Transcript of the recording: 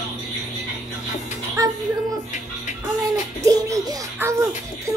I'm in a.